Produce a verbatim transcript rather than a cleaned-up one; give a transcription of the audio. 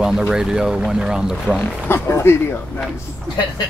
On the radio when you're on the front. On the radio, nice.